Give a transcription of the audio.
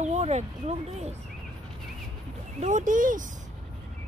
Water. Look this. Do this.